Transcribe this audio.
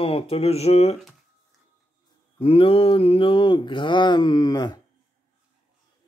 Le jeu Nonogramme.